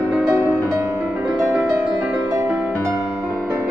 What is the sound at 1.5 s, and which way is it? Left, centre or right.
Music, centre.